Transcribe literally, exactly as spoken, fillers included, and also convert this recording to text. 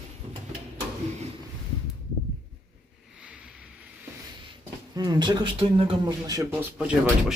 Hmm, czegoż tu innego można się było spodziewać?